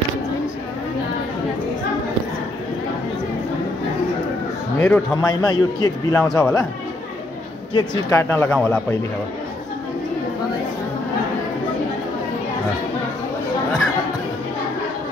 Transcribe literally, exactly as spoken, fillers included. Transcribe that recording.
मेरो ठमाइमा यो केक बिलाउँछ होला, केक चाहिँ काट्न लगाउँ होला पहिले अब।